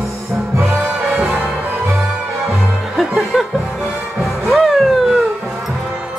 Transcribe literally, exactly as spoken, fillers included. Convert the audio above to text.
Woo!